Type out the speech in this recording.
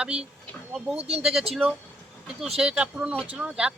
দাবি বহুদিন থেকে ছিল, কিন্তু সেটা পূরণ হচ্ছিল না। যাক।